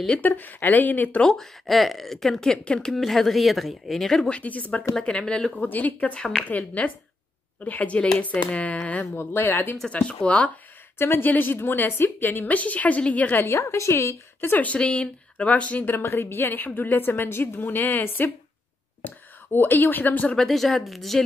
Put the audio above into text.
مليلتر على نيترو. كنكملها دغيا دغيا، يعني غير بوحديتي تبارك الله كنعملها le corps ديالي كتحمق يا البنات. الريحة ديالها يا سلام والله العظيم تتعشقوها. الثمن ديالها جد مناسب، يعني ماشي شي حاجة اللي هي غالية، غير شي 23 24 درهم مغربية، يعني الحمد لله ثمن جد مناسب. واي وحده مجربه déjà هاد الجيل.